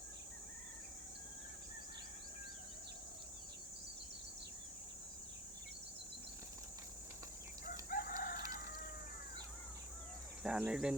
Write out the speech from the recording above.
Yan.